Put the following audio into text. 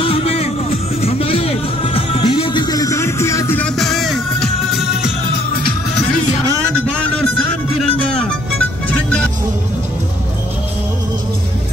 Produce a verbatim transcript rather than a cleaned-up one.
हमें हमारे वीरों के बलिदान की याद दिलाता है। आन बान और शान तिरंगा झंडा।